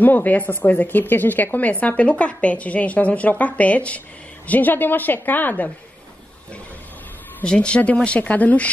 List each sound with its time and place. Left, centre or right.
0.0 s speech: left
7.4 s speech: centre